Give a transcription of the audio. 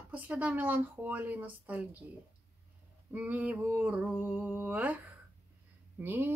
По следам меланхолии, ностальгии. Ни вуруэх, ни.